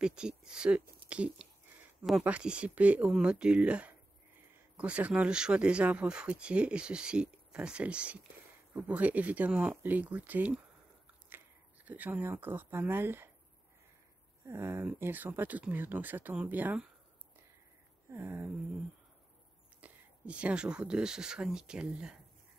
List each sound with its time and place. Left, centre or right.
0.0 s speech: centre; by 13.3 s right
14.4 s speech: right
18.1 s speech: right
19.8 s speech: centre